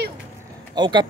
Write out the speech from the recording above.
Olha o